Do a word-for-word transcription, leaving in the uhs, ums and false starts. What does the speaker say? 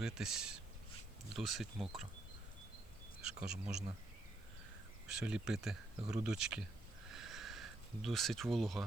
Дивитись, досить мокро. Я ж кажу, можна все ліпити грудочки. Досить волога.